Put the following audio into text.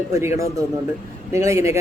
ഒരുങ്ങണമെന്ന് തോന്നുന്നുണ്ട്. നിങ്ങളിങ്ങനെയൊക്കെ.